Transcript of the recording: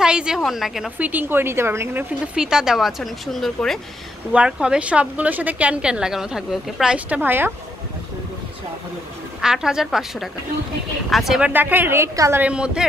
সাইজে হন না কেন ফিটিং করে নিতে পারবেন। এখানে কিন্তু ফিতা দেওয়া আছে, অনেক সুন্দর করে ওয়ার্ক হবে, সবগুলোর সাথে can can লাগানো থাকবে। ওকে, প্রাইসটা ভাইয়া 8500 টাকা। আচ্ছা, এবার দেখাই রেড কালারের মধ্যে।